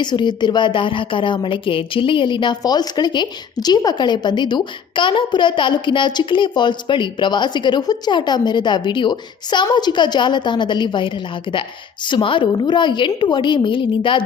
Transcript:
ಸುರಿಯುತ್ತಿರುವ ಧಾರಾಕಾರ ಮಳೆಗೆ ಜಿಲ್ಲೆಯಲ್ಲಿನ ಫಾಲ್ಸ್ಗಳಿಗೆ ಜೀವ ಕಳೆ ಬಂದಿದ್ದು, ಖಾನಾಪುರ ತಾಲೂಕಿನ ಚಿಕ್ಲೆ ಫಾಲ್ಸ್ ಬಳಿ ಪ್ರವಾಸಿಗರು ಹುಚ್ಚಾಟ ಮೆರೆದ ವಿಡಿಯೋ ಸಾಮಾಜಿಕ ಜಾಲತಾಣದಲ್ಲಿ ವೈರಲ್ ಆಗಿದೆ. ಸುಮಾರು 108 ಅಡಿ ಮೇಲಿನಿಂದ.